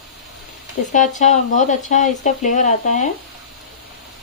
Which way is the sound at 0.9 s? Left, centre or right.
Left.